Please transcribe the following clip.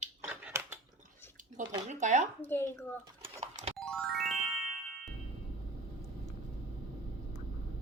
이거 더 줄까요? 이제 이거.